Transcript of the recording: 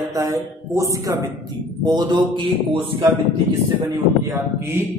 जाता है कोशिका भित्ति। पौधों की कोशिका भित्ति किससे बनी होती है आपकी?